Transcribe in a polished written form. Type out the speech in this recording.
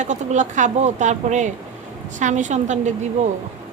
কতগুলো খাবো, তারপরে স্বামী সন্তানদের দিব।